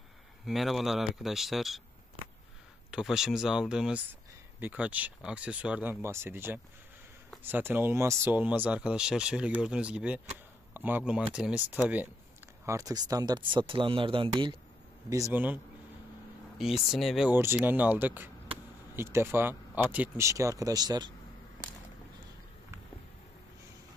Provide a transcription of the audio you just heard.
Merhabalar arkadaşlar. Tofaşımıza aldığımız birkaç aksesuardan bahsedeceğim. Zaten olmazsa olmaz arkadaşlar. Şöyle gördüğünüz gibi Magnum antenimiz, tabi artık standart satılanlardan değil. Biz bunun iyisini ve orijinalini aldık. İlk defa AT72 arkadaşlar.